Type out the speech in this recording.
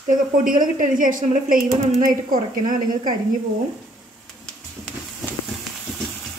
പൊടികൾ ഇട്ടതിന് ശേഷം നമ്മൾ ഫ്ലെയിം നന്നായിട്ട് കുറയ്ക്കണം, അല്ലെങ്കിൽ കരിഞ്ഞു പോവും.